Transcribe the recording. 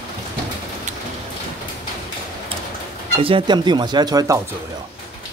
欸，这店长嘛是爱出来斗做的哦。